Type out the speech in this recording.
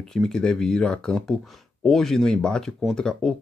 O time que deve ir a campo hoje no embate contra o